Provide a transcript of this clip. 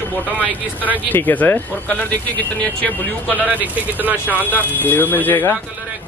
Bottom आएगी इस तरह की। ठीक है सर। और कलर देखिए कितने अच्छे ब्लू कलर है, देखिए कितना शानदार ब्लू मिल जाएगा। कलर है।